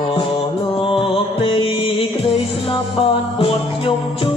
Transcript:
លកនៃក្តីស្លាប់បានព័ទ្ធខ្ញុំជ។